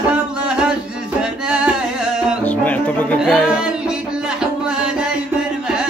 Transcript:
الله هز ثنايا. جميع طبقة كايا. لقيت لحوة دايما.